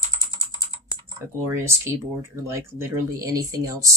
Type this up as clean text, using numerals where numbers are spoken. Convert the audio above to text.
A glorious keyboard, or like literally anything else.